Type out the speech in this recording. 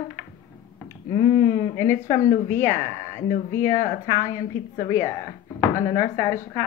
And it's from Nuvia Italian Pizzeria on the north side of Chicago.